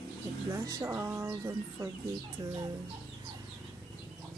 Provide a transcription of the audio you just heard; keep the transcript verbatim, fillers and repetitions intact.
God bless you all. Don't forget to